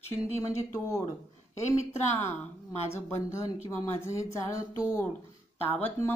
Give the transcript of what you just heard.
छिंदी म्हणजे तोड. हे मित्रा, माझं बंधन किंवा माझं हे जाळं तोड. तावत.